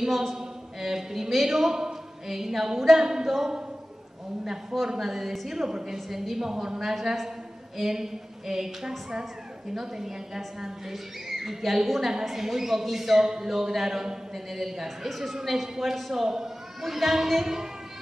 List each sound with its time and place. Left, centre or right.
0.0 s a woman's voice: centre
4.9 s a woman's voice: centre